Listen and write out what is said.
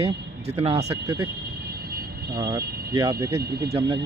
जितना आ सकते थे। और ये आप देखें बिल्कुल जमुना जी।